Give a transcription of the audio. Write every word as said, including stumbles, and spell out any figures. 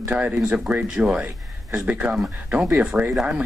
Tidings of great joy has become, don't be afraid, I'm